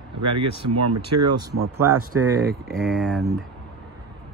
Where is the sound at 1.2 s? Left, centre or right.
Right.